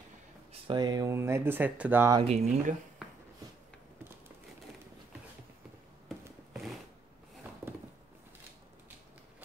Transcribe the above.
Questo è un headset da gaming.